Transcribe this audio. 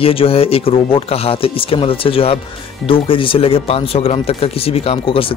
ये जो है एक रोबोट का हाथ है, इसके मदद से जो है आप 2 kg से लेकर 500 ग्राम तक का किसी भी काम को कर सकते।